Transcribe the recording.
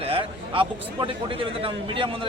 ಆ ಬುಕ್ಸ್ ಕೊಟ್ಟಿದ್ದೀವಿ ಅಂದ್ರೆ ನಮ್ಮ ಮೀಡಿಯಾ ಮುಂದೆ.